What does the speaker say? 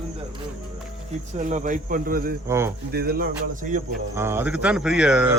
Kids எல்லாம் right பண்றது, இந்த இதெல்லாம் அங்கால செய்ய போறாங்க. அதுக்கு தான் பெரிய.